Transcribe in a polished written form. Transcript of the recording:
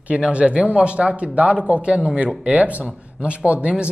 Que nós devemos mostrar que, dado qualquer número epsilon, nós podemos